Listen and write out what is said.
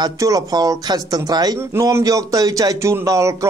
ជលផលខេត្តស្ទឹងត្រែង នាំយកទៅចែកជូនដល់ក្រុ